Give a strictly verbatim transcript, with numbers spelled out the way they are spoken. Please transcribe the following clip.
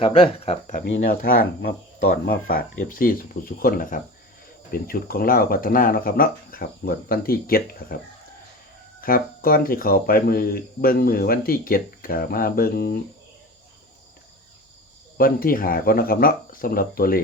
ครับเด้อครับก็มีแนวทางมาตอนมาฝาก FC สุผู้สุคนล่ะครับ เป็นชุดของลาวพัฒนาเนาะครับเนาะครับงวดวันที่เจ็ดล่ะครับ ครับก่อนที่เข้าไปมือเบิงมือวันที่เจ็ดก็มาเบิง วันที่ห้าก่อนนะครับเนาะสำหรับตัวเลข